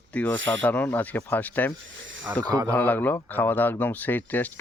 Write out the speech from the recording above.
অসাধারণ, আজকে first time, তো খুব ভালো লাগলো। খাওয়া দাওয়া একদম সেই টেস্ট।